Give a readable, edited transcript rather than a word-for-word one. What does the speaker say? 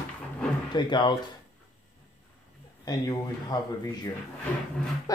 Take out, and you will have a vision.